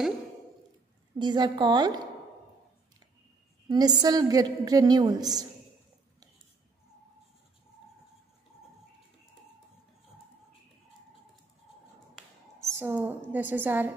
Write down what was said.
These are called Nissl granules. So this is our